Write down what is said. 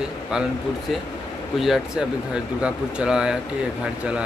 पालनपुर से गुजरात से अभी घर दुर्गापुर चला आया, ठीक है, घर चला।